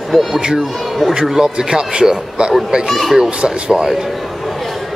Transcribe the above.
What would you love to capture that would make you feel satisfied?